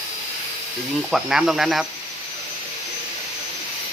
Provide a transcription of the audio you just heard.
จะยิงขวดน้ำตรงนั้นนะครับ